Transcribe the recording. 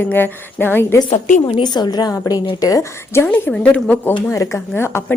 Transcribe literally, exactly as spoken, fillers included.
நான் இதை சத்தியம் பண்ணி சொல்கிறேன் அப்படின்னுட்டு ஜானகி வந்து ரொம்ப கோவமா இருக்காங்க. அப்போ.